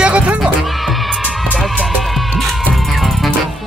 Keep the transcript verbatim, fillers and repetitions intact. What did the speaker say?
କଥା ନୁହଁ। ଚାଲ ଚାଲ।